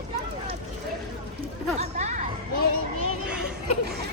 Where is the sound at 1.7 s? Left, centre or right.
Right.